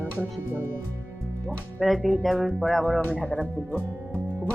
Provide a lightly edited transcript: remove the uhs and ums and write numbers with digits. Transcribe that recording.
মতন সিদ্ধ হয়ে যাবে। প্রায় 3-4 মিনিট পরে আবারও আমি ঢাকাটা খুলবো। খুব।